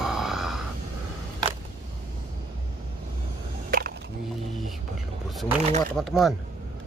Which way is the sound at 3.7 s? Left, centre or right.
Right.